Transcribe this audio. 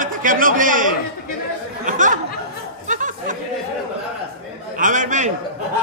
Que habló bien. A ver, ven.